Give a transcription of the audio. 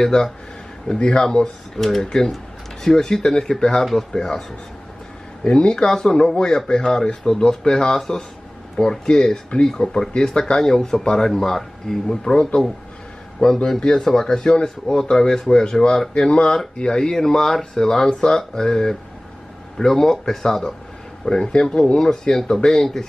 Queda, digamos, que sí o sí tenés que pejar dos pedazos. En mi caso no voy a pejar estos dos pedazos. ¿Por qué? Explico. Porque esta caña uso para el mar y muy pronto, cuando empieza vacaciones, otra vez voy a llevar en mar, y ahí en mar se lanza plomo pesado. Por ejemplo, unos 120,